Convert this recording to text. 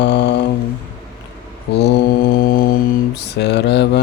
ஓம்.